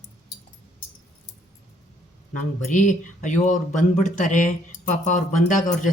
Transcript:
ನಂಗೆ ಬರೀ ಅಯ್ಯೋ ಅವ್ರು ಬಂದುಬಿಡ್ತಾರೆ ಪಾಪ, ಅವ್ರು ಬಂದಾಗ ಅವ್ರ ಜೊತೆ.